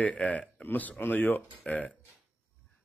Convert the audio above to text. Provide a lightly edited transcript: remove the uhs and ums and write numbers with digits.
Ma soconayo.